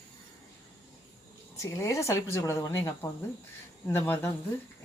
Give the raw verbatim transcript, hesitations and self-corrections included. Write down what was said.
சரி, லேசாக சளி பிடிச்சக்கூடாது. உடனே எங்கள் அப்பா வந்து இந்த மாதிரி தான் வந்து.